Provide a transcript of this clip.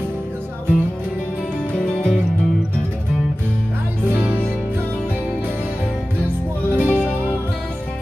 Yes, I will. I see it coming, yeah, this one is ours.